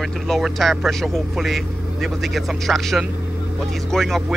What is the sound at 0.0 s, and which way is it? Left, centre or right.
Speech, centre.